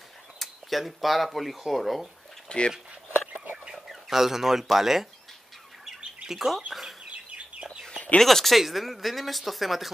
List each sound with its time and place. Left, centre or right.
0.4 s speech: centre
2.5 s speech: left
3.7 s bird: centre
4.7 s speech: centre
6.2 s speech: centre
6.7 s chicken: centre
7.1 s chicken: right
8.2 s speech: centre
8.5 s speech: centre